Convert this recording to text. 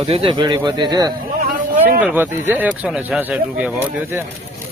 થયો છે. ભેડી પત્તી છે, સિંગલ પત્તી છે, 166 રૂપિયા ભાવ થયો છે.